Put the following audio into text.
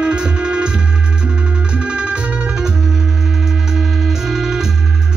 (no speech)